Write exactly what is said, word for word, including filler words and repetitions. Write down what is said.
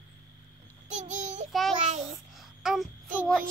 Did you Thanks um for watching.